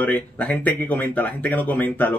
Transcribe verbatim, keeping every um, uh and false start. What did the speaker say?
La gente que comenta, la gente que no comenta, los